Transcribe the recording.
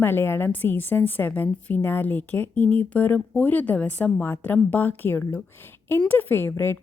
Malayalam season 7 ഫിനാലേക്ക് ഇനി വെറും ഒരു ദിവസം മാത്രം ബാക്കിയുള്ളൂ. എന്റെ ഫേവറേറ്റ്.